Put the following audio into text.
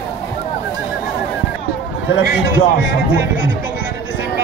Tell them eat grass and go to.